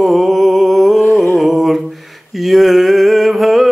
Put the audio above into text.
եւ